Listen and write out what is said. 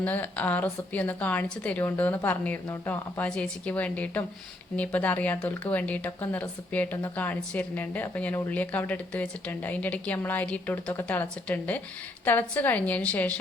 ആ റെസിപ്പി ഒന്ന് കാണിച്ച് തരുമുണ്ടോ എന്ന് പറഞ്ഞിരുന്നു കേട്ടോ. അപ്പോൾ ആ ചേച്ചിക്ക് വേണ്ടിയിട്ടും ഇനിയിപ്പോൾ ഇത് അറിയാത്തവർക്ക് വേണ്ടിയിട്ടൊക്കെ ഒന്ന് റെസിപ്പി ആയിട്ടൊന്ന് കാണിച്ചു തരുന്നുണ്ട്. അപ്പോൾ ഞാൻ ഉള്ളിയൊക്കെ അവിടെ എടുത്ത് വെച്ചിട്ടുണ്ട്. അതിന്റെ ഇടയ്ക്ക് നമ്മൾ അരി ഇട്ട് കൊടുത്തൊക്കെ തിളച്ചിട്ടുണ്ട്. തിളച്ച് കഴിഞ്ഞതിന് ശേഷം